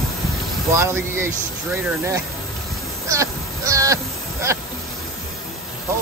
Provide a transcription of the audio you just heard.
Well, I don't think you get straighter than that.